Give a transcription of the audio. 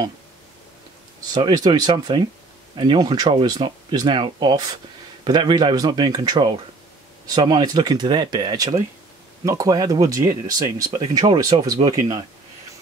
So it's doing something, and the OnControl is now off, but that relay was not being controlled. So I might need to look into that bit actually. Not quite out of the woods yet, it seems, but the controller itself is working now.